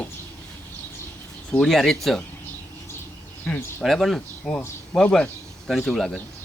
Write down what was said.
સોડી હારે જ છે. બરાબર ને? ઓ બરાબર. તને કેવું લાગે છે?